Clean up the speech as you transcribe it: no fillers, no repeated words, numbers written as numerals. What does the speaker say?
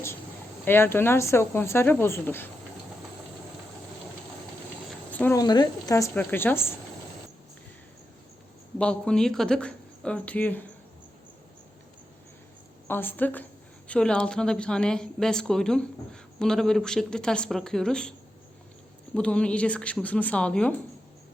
Eğer dönerse o konserve bozulur. Sonra onları ters bırakacağız. Balkonu yıkadık. Örtüyü astık. Şöyle altına da bir tane bez koydum. Bunları böyle bu şekilde ters bırakıyoruz. Bu da onun iyice sıkışmasını sağlıyor.